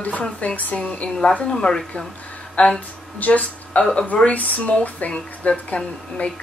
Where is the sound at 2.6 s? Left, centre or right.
Left.